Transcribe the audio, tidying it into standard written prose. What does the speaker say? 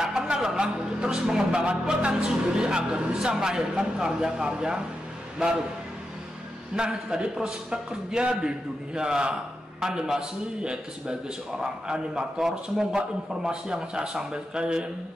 Tak pernah lelah untuk terus mengembangkan potensi diri agar bisa melahirkan karya-karya baru. Nah, itu tadi prospek kerja di dunia animasi, yaitu sebagai seorang animator. Semoga informasi yang saya sampaikan